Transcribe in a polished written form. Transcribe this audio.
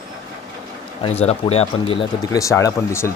आणि जरा पुढे आपण गेलं तर तिकडे शाळा पण दिसेल.